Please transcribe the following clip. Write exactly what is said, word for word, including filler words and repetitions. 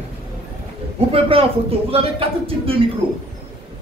Vous pouvez prendre en photo. Vous avez quatre types de micros.